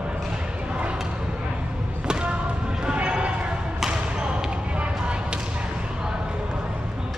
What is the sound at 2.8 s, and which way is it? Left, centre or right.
Basketball bounce, right.